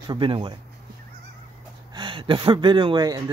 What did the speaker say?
Forbidden Way. The Forbidden Way, and